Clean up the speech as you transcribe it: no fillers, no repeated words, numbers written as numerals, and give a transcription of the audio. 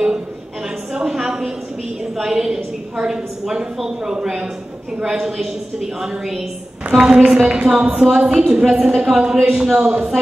And I'm so happy to be invited and to be part of this wonderful program. Congratulations to the honorees. Congressman Tom Suozzi to present the Congressional